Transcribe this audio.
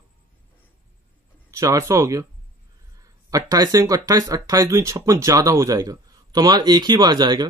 400 हो गया, 28 से 28, 28 दूनी 56 ज्यादा हो जाएगा, तो हमारा एक ही बार जाएगा।